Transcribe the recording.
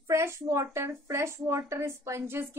Fresh water sponges.